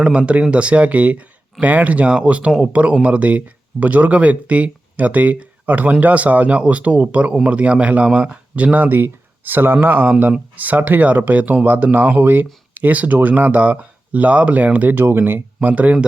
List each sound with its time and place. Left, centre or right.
0.0 s speech: centre
15.0 s speech: right